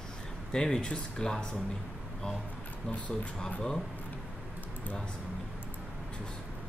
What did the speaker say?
Then we choose glass only. Oh, not so trouble. Glass only. Choose.